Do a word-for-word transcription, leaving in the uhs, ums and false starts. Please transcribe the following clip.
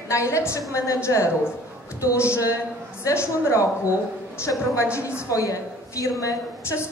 Najlepszych menedżerów, którzy w zeszłym roku przeprowadzili swoje firmy przez